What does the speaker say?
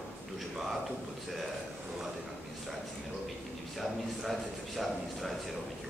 Дуже багато, бо це голова адміністрації не робить і не вся адміністрація, це вся адміністрація робить.